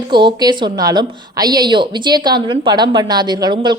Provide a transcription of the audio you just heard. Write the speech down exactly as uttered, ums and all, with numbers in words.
Okay சொன்னாலும், ஐயையோ விஜயகாந்துடன் படம் பண்ணாதீர்கள், உங்கள்.